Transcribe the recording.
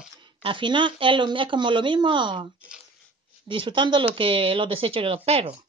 Al final es como lo mismo disfrutando los desechos de los perros.